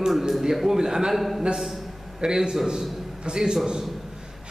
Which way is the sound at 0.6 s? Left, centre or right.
Centre.